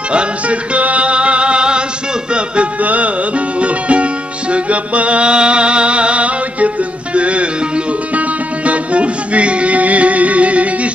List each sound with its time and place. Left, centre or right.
0.1 s music: right